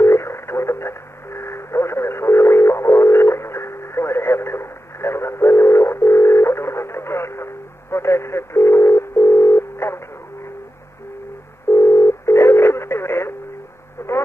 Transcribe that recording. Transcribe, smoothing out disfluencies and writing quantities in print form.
What I said before. Andrew. As for the